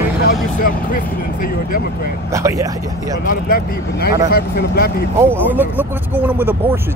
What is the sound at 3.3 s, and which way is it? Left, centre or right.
Speech, left.